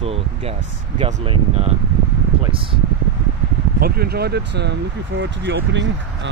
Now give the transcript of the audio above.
Guzzling place. Hope you enjoyed it. I'm looking forward to the opening.